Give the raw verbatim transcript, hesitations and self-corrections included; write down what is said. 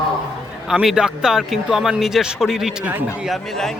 আমি ডাক্তার, কিন্তু আমার নিজের শরীরই ঠিক না। আমি লাইন।